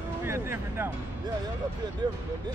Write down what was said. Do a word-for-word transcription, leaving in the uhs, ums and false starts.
Feel different, don't it? Yeah, yeah, that feel different. But this